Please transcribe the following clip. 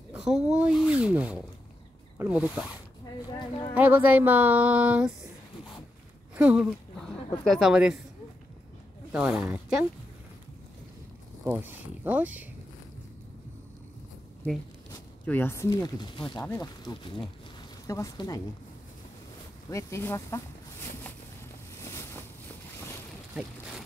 かわいいの。あれ、戻った。おはようございます。お疲れ様です。トラちゃん。ゴシゴシ。ね。今日休みやけど、トラちゃん雨が降っとうけんね。人が少ないね。上っていりますか？はい。